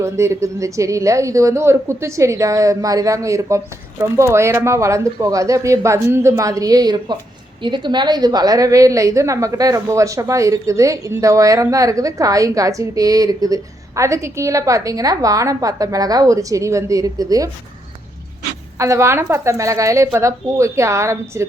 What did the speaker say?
வந்து இருக்குது இந்த செடியில். இது வந்து ஒரு குத்துச்செடி தான் மாதிரி தாங்க இருக்கும். ரொம்ப உயரமாக வளர்ந்து போகாது, அப்படியே பந்து மாதிரியே இருக்கும். இதுக்கு மேலே இது வளரவே இல்லை. இது நம்மக்கிட்ட ரொம்ப வருஷமாக இருக்குது. இந்த உயரம்தான் இருக்குது, காயும் காய்ச்சிக்கிட்டே இருக்குது. அதுக்கு கீழே பார்த்தீங்கன்னா வானம் பார்த்த மிளகாய் ஒரு செடி வந்து இருக்குது. அந்த வானம் பார்த்த மிளகாயில் இப்போ தான் பூ வைக்க ஆரம்பிச்சிருக்கு.